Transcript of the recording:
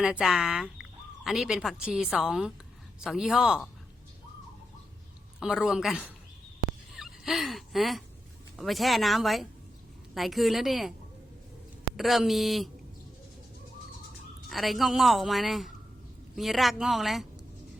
นะจ๊ะ อันนี้เป็นผักชีสองยี่ห้อ เอามารวมกัน ฮะเอาไปแช่น้ำไว้ หลายคืนแล้วเนี่ย เริ่มมี อะไรงอกๆออกมาเนี่ย มีรากงอกแล้ว